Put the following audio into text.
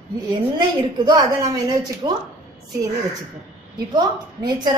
என்ன இருக்குதோ அதை நம்ம என்ன வச்சுக்குவோம்? சின்னு வச்சுக்குவோம். இப்போ நேச்சர்.